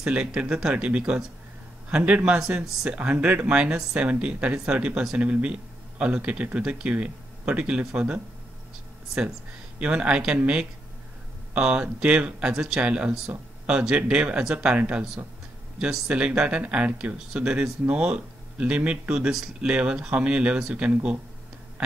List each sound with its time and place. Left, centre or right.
0.0 s speech: centre
2.4 s speech: centre
2.9 s speech: right
19.3 s speech: centre
19.7 s speech: centre